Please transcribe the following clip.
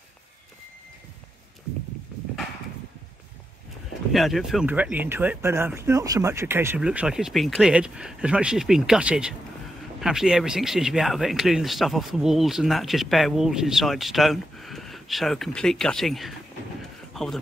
Yeah, I didn't film directly into it, but not so much a case of looks like it's been cleared as much as it's been gutted. Absolutely everything seems to be out of it, including the stuff off the walls and that, just bare walls inside stone. So complete gutting of the